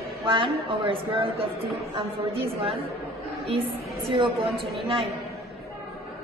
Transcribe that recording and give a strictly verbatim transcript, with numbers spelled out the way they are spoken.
one over square root of two, and for this one is zero point two nine.